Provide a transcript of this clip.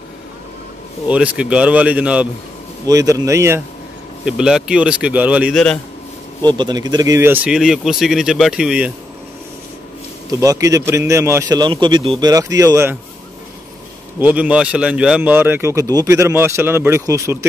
और इसके घर वाली जनाब वो इधर नहीं है, ये ब्लैक की और इसके घर वाली इधर है, वो पता नहीं किधर गई हुई है। असील ये कुर्सी के नीचे बैठी हुई है। तो बाकी जो परिंदे हैं माशाल्लाह उनको भी धूप में रख दिया हुआ है, वो भी माशाल्लाह एंजॉय मार रहे हैं, क्योंकि धूप इधर माशाल्लाह ना बड़ी खूबसूरती।